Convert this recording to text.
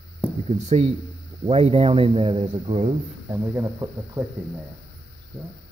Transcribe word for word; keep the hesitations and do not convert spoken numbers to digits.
You can see way down in there there's a groove, and we're gonna put the clip in there.